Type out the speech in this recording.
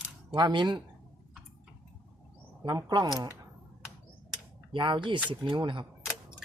วามิน ลำกล้อง ยาว 20 นิ้วนะครับ